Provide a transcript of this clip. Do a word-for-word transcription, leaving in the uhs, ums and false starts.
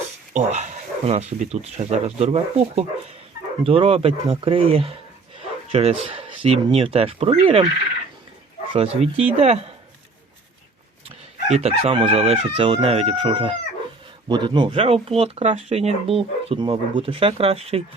О, вона собі тут ще зараз дорве пуху, доробить, накриє. Через сім днів теж провіримо. Щось відійде. І так само залишиться одне, навіть якщо вже буде, ну, вже оплод кращий, ніж був. Тут мав би бути ще кращий.